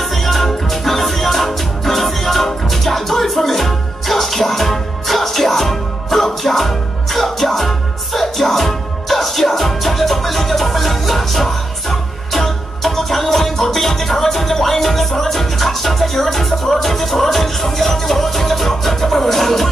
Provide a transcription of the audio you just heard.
Girl, do it for me. Cash girl, cash girl, broke girl, clap girl, set girl, dash girl. Girl, you're bubbling, natural. Some girl, bubble can wine, good behind the curtain, the wine in the certain. Catch that you're so twerking, you're twerking. Some girl on the working, the flop like a bird.